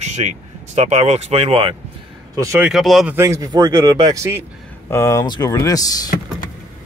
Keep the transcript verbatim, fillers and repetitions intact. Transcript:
Seat. Stop by, we'll explain why. So let's show you a couple other things before we go to the back seat. Um, let's go over to this.